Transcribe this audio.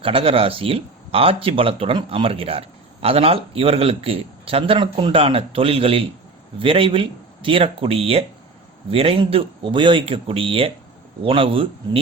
கடகராசியில் ஆட்சி பலத்துடன் அமர்கிறார். அதனால் இவர்களுக்கு சந்திரனுக்குண்டான தொழில்களில் விரைவில் தீரக்கூடிய, விரைந்து உபயோகிக்கக்கூடிய உணவு,